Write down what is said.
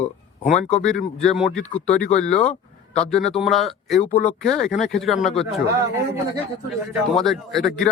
হুমায়ুন কবির যে মসজিদ তৈরি করলো, তার জন্য তোমরা এই উপলক্ষে এখানে খিচুড়ি রান্না করছো। তোমাদের এটা।